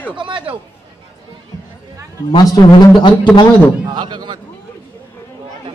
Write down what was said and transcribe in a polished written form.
Master ভলিউমটা আরেকটু কমায় দাও।